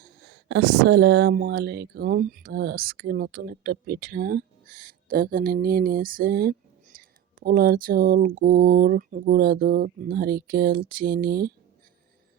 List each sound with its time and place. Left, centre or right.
0.0 s speech: right